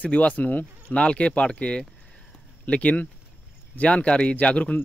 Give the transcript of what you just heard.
दिवस नू नालके पाड़के, लेकिन जानकारी जागरूक।